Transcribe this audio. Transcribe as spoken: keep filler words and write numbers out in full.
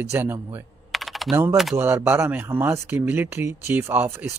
जन्म हुए। नवंबर दो हज़ार बारह में हमास की military chief of.